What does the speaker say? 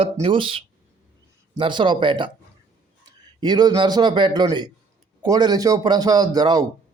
News, Narasaraopet. ఈరోజు నరసరావుపేటలోని కోడెల శివప్రసాద్ రావు.